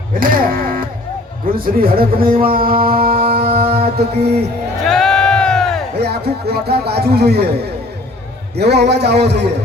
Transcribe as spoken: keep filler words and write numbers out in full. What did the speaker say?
એટલે બોલ શ્રી હડકમય માત કી. ભાઈ, આખું કોઠા ગાજવું જોઈએ એવો અવાજ આવવો જોઈએ.